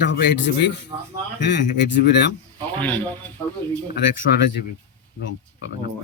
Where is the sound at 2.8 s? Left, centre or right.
Centre.